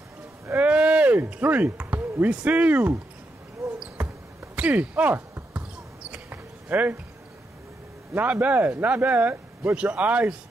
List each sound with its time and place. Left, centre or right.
0.6 s speech: centre
4.6 s basketball bounce: centre
8.3 s speech: right